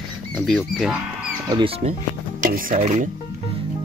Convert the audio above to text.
अभी ओके है। अब इसमें हम साइड में।